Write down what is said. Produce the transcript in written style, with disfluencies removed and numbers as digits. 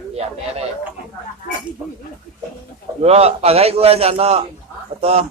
Iya, nih. Gua pakai gua sana atau.